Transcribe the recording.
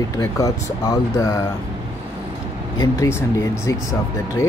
It records all the entries and exits of the trade.